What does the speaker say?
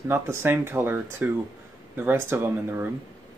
Not the same color to the rest of them in the room.